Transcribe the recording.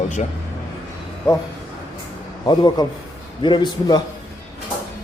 Alacağım. Tamam. Hadi bakalım. Bire bismillah.